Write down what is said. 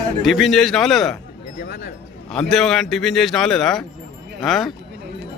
Tiffin చేసినావా లేదా? అంతేమో కానీ టిఫిన్ చేసినావా లేదా? ఆ?